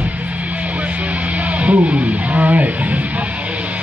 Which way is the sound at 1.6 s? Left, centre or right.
Right.